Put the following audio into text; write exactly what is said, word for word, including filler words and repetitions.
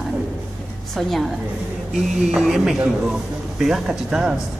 soñada. Y en México, ¿pegás cachetadas?